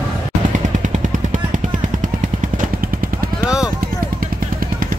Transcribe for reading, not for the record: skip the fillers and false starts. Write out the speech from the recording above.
Belum.